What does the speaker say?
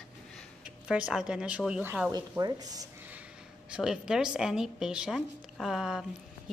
First, I'm gonna show you how it works. So if there's any patient,